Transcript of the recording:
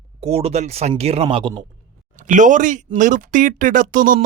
കൂടുതൽ സങ്കീർണമാകുന്നു. ലോറി നിർത്തിയിട്ടിടത്തുനിന്ന്.